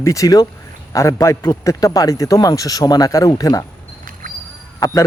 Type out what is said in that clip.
ছিল। আরে ভাই, প্রত্যেকটা বাড়িতে তো মাংস সমান আকারে উঠে না। আপনার।